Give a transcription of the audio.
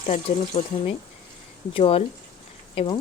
তার জন্য প্রথমে জল এবং